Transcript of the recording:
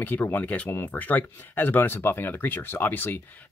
Keeper, 1 to cast, 1/1 for a strike, has a bonus of buffing another creature. So obviously,